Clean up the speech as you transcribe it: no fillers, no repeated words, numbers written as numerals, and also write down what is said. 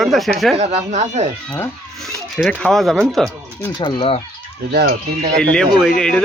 তো শেষে? আছে। হ্যাঁ। শেষে খাওয়া যাবেন তো? ইনশাল্লাহ। দাও 3 টাকা। এই লেবু, এটা।